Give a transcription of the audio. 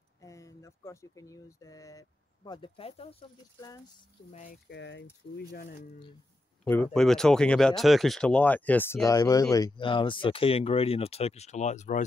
And of course you can use the petals of these plants to make infusion and We were talking about Turkish delight yesterday, weren't we? That's the key ingredient of Turkish delight is rose.